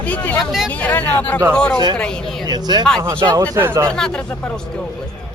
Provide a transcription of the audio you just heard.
Генерального прокурора Украины. Ні, це Ага, А, сейчас это да, оце, да. губернатор Запорожской области.